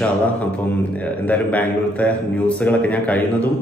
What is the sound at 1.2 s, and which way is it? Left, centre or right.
A man's voice, centre.